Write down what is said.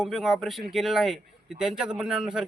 Combing operation केलेलं आहे, ते त्यांच्याच म्हणण्यानुसार.